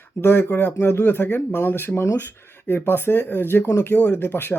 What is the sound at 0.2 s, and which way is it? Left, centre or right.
Speech, left.